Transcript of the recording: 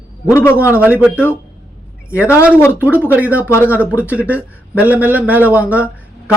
குரு பகவானை வழிபட்டு ஏதாவது ஒரு துடுப்பு கிடைக்குதா பாருங்க, அதை பிடிச்சிக்கிட்டு மெல்ல மெல்ல மேலே வாங்க.